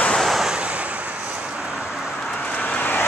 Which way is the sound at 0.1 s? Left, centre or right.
Centre.